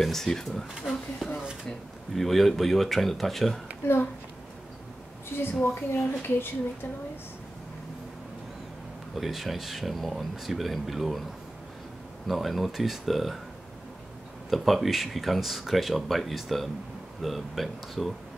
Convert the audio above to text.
Defensive. Okay. Oh, okay. Were you trying to touch her? No. She's just walking around her cage, she'll make the noise. Okay, shine more on, see whether I can below or not. Now I notice the part which he can't scratch or bite is the back. So.